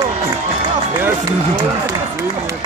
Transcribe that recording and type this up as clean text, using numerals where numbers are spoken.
Herzlich willkommen.